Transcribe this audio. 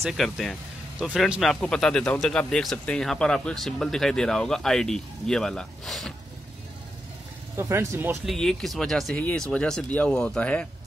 करते हैं। तो फ्रेंड्स मैं आपको बता देता हूँ, तो आप देख सकते हैं यहाँ पर आपको एक सिंबल दिखाई दे रहा होगा आईडी, ये वाला। तो फ्रेंड्स मोस्टली ये किस वजह से है, ये इस वजह से दिया हुआ होता है।